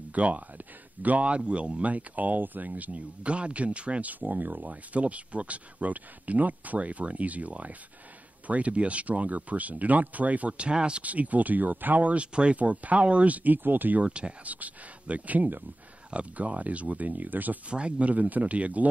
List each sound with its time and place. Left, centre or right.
0.1 s speech: right
10.7 s speech: centre; by 14.0 s right
14.0 s speech: right
17.6 s speech: right